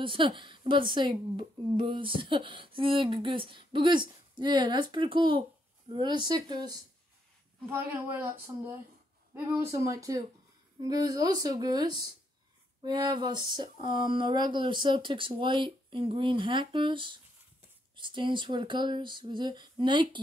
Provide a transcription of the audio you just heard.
I'm about to say booze. Because, yeah, that's pretty cool. Really sick, guys. I'm probably gonna wear that someday. Maybe also might too. And guys, also, guys, we have a regular Celtics white and green hat, guys. Stands for the colors. With it. Nike.